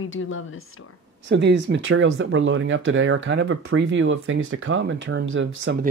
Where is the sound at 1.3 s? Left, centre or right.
Right.